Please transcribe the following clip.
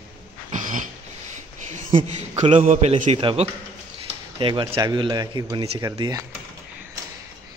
खुला हुआ पहले से ही था वो, एक बार चाबी लगा के ऊपर नीचे कर दिया।